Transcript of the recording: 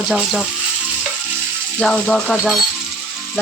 যাও যাও যাও, দরকার যাও।